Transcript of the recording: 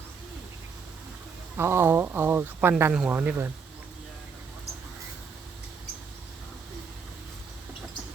เอาปั้นดันหัวนี่เบิร์น